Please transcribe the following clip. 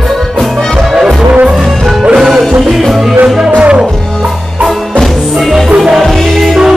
Oye, Chuyín y el nuevo. Sigue tu camino.